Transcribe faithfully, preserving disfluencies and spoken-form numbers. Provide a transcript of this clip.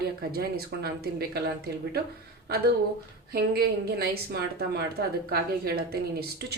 ಆ ಕಜ್ಜಾಯನ ಇಸ್ಕೊಂಡು ನಾನು ತಿನ್ಬೇಕಲ್ಲ ಅಂತ ಹೇಳ್ಬಿಟ್ಟು ಅದು ಹೆಂಗೆ ಹಿಂಗೆ ನೈಸ್ ಮಾಡ್ತಾ ಮಾಡ್ತಾ ಅದಕ್ಕೆ ಕಾಗೆಗೆ ಹೇಳತ್ತೆ, ನೀನು ಎಷ್ಟು.